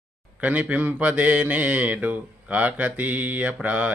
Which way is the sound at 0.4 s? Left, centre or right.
Right.